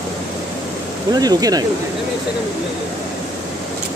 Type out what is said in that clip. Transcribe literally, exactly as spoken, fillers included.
बोला जी, रुके ना।